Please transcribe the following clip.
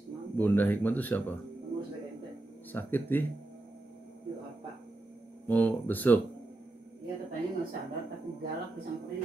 Bunda Hikmah itu siapa? Pengurus BMT. Sakit di? Apa? Mau besok? Iya, katanya nggak sadar tapi galak disamperin.